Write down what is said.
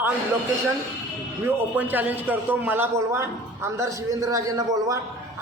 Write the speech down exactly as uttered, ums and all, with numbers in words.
On location me open challenge करतो. मला बोलवा, आमदार शिवेंद्रराजेंना बोलवा.